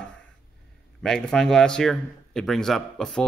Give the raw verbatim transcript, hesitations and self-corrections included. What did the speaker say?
Magnifying glass here. It brings up a full